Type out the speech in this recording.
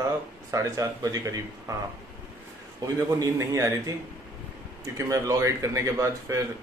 4:30 बजे करीब। हाँ, वो भी मेरे को नींद नहीं आ रही थी क्योंकि मैं व्लॉग एडिट करने के बाद फिर।